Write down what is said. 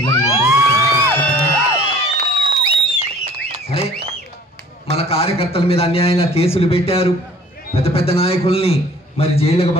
సరే, మన కార్యకర్తల మీద అన్యాయంగా కేసులు పెట్టారు, పెద్ద పెద్ద నాయకుల్ని మరి జైళ్ళకు.